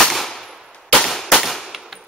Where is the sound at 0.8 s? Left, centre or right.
Centre.